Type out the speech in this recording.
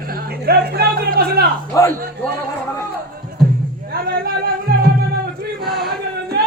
டேய், புடாவுத்துற பசங்களா. ஓய், வர, வர, வர. எல்லாம், எல்லாம், எல்லாம் உள்ள வா, வா, வா, தூக்கி போடா, வாங்க, வந்து.